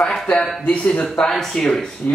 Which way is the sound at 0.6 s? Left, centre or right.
Left.